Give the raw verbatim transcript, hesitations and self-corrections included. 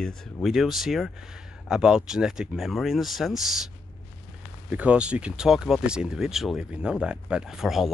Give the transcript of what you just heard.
Videos here about genetic memory in a sense, because you can talk about this individually, we know that, but for how long?